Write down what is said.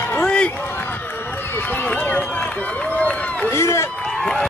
3. Eat it.